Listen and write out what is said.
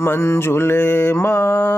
मञ्जुले।